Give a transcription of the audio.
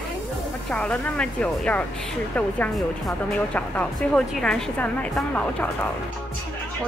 我找了那么久要吃豆浆油条都没有找到，最后居然是在麦当劳找到了。我。